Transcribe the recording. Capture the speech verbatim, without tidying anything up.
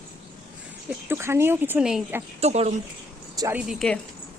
একটুখানিও কিছু নেই, এত গরম চারিদিকে।